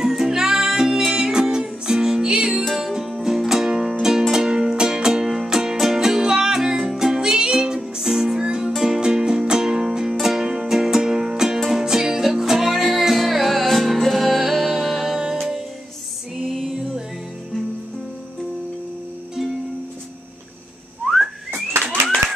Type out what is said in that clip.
I miss you. The water leaks through to the corner of the ceiling.